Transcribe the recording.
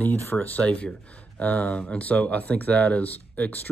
Need for a Savior. And so I think that is extremely